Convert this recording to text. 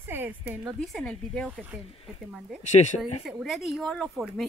Lo dice en el video que te mandé. Sí. Dice, Uredi, yo lo formé.